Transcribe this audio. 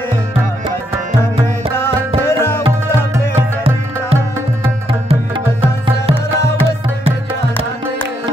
(no speech)